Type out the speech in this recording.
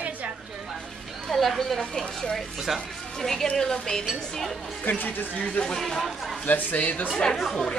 I love your little pink shorts. What's that? Did you get a little bathing suit? Couldn't you just use it with, let's say, the cider holding?